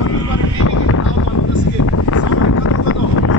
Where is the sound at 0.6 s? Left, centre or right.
Left.